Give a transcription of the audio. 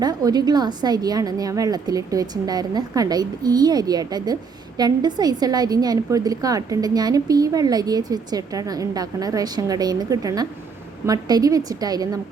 ഒരു ഗ്ലാസ് അരിയാണ് ഞാൻ വെള്ളത്തിലിട്ട് വെച്ചിട്ടുണ്ടായിരുന്നത്. കണ്ടോ, ഇത് ഈ അരിയാട്ടോ. ഇത് രണ്ട് സൈസുള്ള അരി ഞാനിപ്പോൾ ഇതിൽ കാട്ടുന്നുണ്ട്. ഞാനിപ്പോൾ ഈ വെള്ളരിയെ വെച്ചിട്ടാണ് ഉണ്ടാക്കണത്. റേഷൻ കടയിൽ നിന്ന് കിട്ടണ മട്ടരി വെച്ചിട്ടായാലും നമുക്ക്.